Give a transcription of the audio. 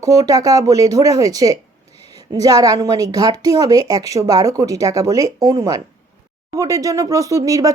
টাকা বলে ধরা হয়েছে, যার আনুমানিক ঘাটতি হবে 112 কোটি টাকা বলে অনুমান। ভোটের জন্য প্রস্তুত নির্বাচন।